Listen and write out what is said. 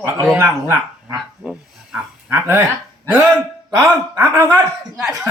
เอาลงล่างลงล่างอ่ะ อ่ะงัดเลยหนึ่งสองสามเอางัด งัด